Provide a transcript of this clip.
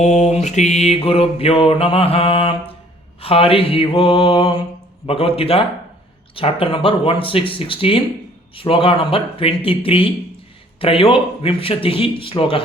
Om Shri குருப்யோ நமஹ. ஹரிஹி ஓம். Bhagavad Gita chapter number 1616, shloka number 23, त्रयोविंशतिः श्लोकः.